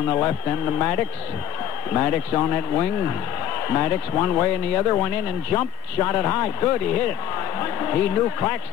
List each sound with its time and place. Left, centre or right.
0.1 s a man's voice: left
2.7 s speech: left
3.6 s a man's voice: left
4.1 s a man's voice: left